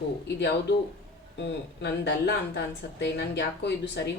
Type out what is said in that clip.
ಇದು ಯಾವುದು ನಂದಲ್ಲ ಅಂತ ಅನ್ಸತ್ತೆ, ನನಗೆ ಯಾಕೋ ಇದು ಸರಿ.